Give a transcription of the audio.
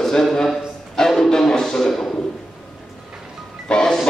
مؤسساتها أو قدام مؤسسات الحكومة. فأصبح.